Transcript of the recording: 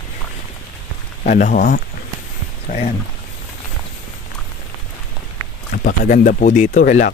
Ano ho? So ayan. Napakaganda po dito, relax.